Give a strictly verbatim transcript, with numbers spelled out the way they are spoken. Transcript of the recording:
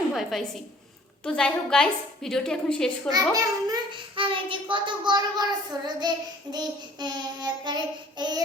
ভয় পাইছি। তো যাই হোক গাইস, ভিডিওটি এখন শেষ করব। আর দেখো না, আমি যে কত বড় বড় ছোটদের এই।